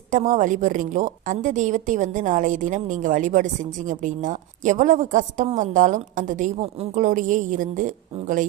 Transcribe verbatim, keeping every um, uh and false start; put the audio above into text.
இஷ்டமாக வழிபடுறீங்களோ அந்த தெய்வத்தை வந்து நாளைய தினம் நீங்கள் வழிபாடு செஞ்சீங்க அப்படின்னா எவ்வளவு கஷ்டம் வந்தாலும் அந்த தெய்வம் உங்களோடையே இருந்து உங்களை.